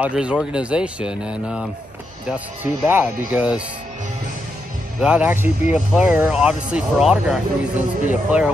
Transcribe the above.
Padres organization, and that's too bad because that'd actually be a player, obviously for autograph reasons, be a player.